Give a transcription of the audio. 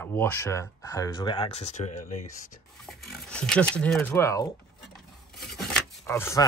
Washer hose, we'll get access to it at least. So just in here as well, I've found